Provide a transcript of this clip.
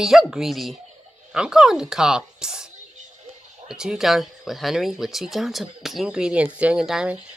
You're greedy. I'm calling the cops. With 2 gallons with Henry, with 2 gallons of being greedy and stealing a diamond.